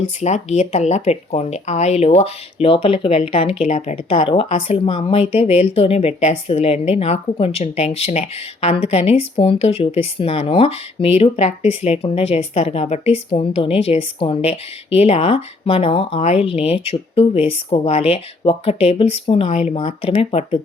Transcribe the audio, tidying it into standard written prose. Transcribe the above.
హోల్స్లా గీతల్లా పెట్టుకోండి. ఆయిల్ లోపలికి వెళ్ళటానికి ఇలా పెడతారు. అసలు మా అమ్మ అయితే వేలుతోనే పెట్టేస్తుందిలేండి, నాకు కొంచెం టెన్షనే, అందుకని స్పూన్తో చూపిస్తున్నాను. మీరు ప్రాక్టీస్ లేకుండా చేస్తారు కాబట్టి స్పూన్తోనే చేసుకోండి. ఇలా మనం ఆయిల్ని చుట్టూ వేసుకోవాలి. 1 table spoon oil మాత్రమే పట్టుద్ది.